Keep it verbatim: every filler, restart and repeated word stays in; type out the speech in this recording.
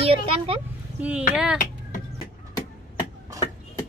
Menggiurkan kan? Iya.